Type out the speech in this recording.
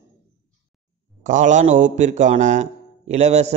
காளான் வகுப்பிற்கான இலவச.